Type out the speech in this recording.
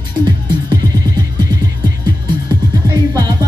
Ay, baba.